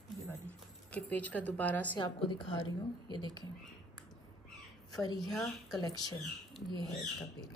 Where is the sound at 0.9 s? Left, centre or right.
Centre.